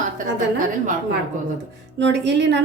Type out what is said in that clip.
ಅದನ್ನು ಮಾಡ್ಕೋಬೋದು. ನೋಡಿ, ಇಲ್ಲಿ ನಾನು.